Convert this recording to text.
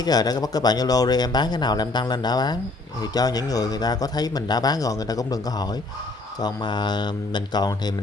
Rồi đó các bạn Zalo đi, em bán cái nào là em đăng lên đã bán, thì cho những người người ta có thấy mình đã bán rồi người ta cũng đừng có hỏi. Còn mà mình còn thì mình.